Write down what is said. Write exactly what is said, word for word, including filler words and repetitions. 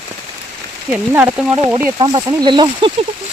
എല്ലായിടത്തും കൂടെ ഓടിയെത്താൻ പറ്റണില്ലല്ലോ.